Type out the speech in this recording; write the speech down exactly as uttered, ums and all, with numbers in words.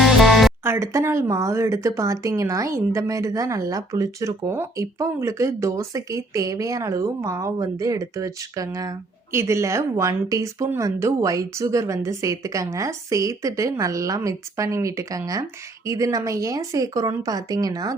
அடுத்த நாள் மாவு எடுத்து பார்த்தீங்கன்னா இந்த மாதிரி தான் நல்லா புளிச்சிருக்கும். இப்போ உங்களுக்கு தோசைக்கு தேவையான அளவு மாவு வந்து எடுத்து வச்சுக்கோங்க. இதில் ஒன் டீஸ்பூன் வந்து ஒயிட் சுகர் வந்து சேர்த்துக்கங்க. சேர்த்துட்டு நல்லா மிக்ஸ் பண்ணி விட்டுக்கங்க. இது நம்ம ஏன் சேர்க்குறோன்னு பார்த்தீங்கன்னா,